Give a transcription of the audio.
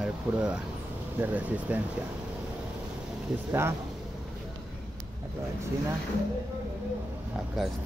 Prueba de resistencia. Aquí está la travertina. Acá está.